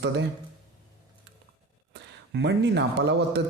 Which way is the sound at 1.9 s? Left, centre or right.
Right.